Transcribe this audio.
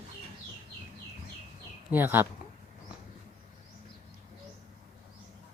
เนี่ยครับ